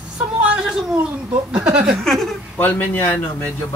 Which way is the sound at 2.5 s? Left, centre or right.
Left.